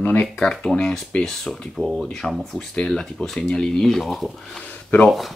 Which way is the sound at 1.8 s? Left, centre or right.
Centre.